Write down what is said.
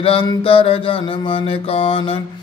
निरंतर जन मन कानन।